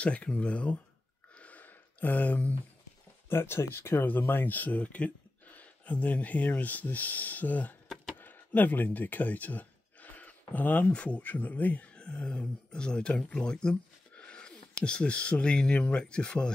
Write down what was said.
Second valve. That takes care of the main circuit, and then here is this level indicator. And unfortunately, as I don't like them, it's this selenium rectifier.